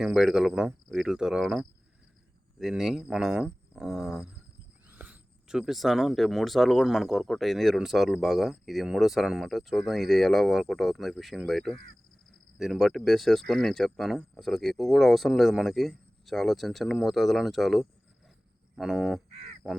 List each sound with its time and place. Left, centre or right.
0.0 s speech: centre
12.3 s a sound: centre
13.1 s speech: centre
19.3 s caw: right